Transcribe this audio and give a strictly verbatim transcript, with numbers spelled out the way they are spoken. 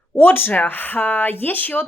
Отже, є ще